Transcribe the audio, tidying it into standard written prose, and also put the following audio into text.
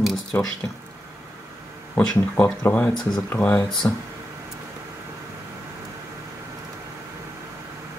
Застежки. Очень легко открывается и закрывается.